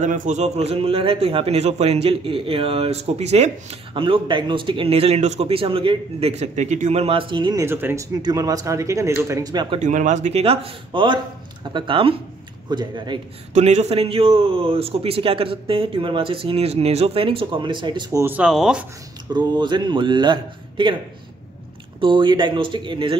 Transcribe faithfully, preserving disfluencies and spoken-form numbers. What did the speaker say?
में fossa of रोजनमुलर है, तो यहाँ पे नेजोफेरेंजियल स्कोपी से हम लोग diagnostic nasal endoscopy से हम लोग ये देख सकते हैं कि tumour mass seen in nasopharynx। Tumour mass कहाँ दिखेगा? नेजोफेरिंक्स में आपका ट्यूमर मास दिखेगा और आपका काम हो जाएगा, राइट। तो नेजोफेरेंजियोस्कोपी से क्या कर सकते हैं? Tumour mass seen in nasopharynx और common site is fossa of Rosenmuller, ठीक है ना। तो ये डायग्नोस्टिक नेजल।